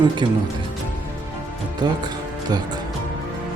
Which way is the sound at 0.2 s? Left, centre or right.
Centre.